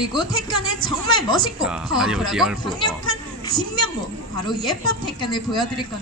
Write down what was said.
그리고 택견의 정말 멋있고 파워풀하고 강력한 진면모, 바로 예법 택견을 보여드릴 건데.